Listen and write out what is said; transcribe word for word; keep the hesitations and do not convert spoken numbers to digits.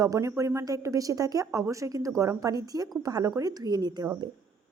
লবণের পরিমাণটা একটু বেশি থাকে, অবশ্যই কিন্তু গরম পানি দিয়ে খুব ভালো করে ধুয়ে নিতে হবে।